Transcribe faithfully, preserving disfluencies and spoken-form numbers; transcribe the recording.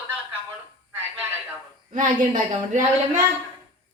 Maggi ഉണ്ടാക്കാൻ വേണ്ടി രാവിലെ മാ.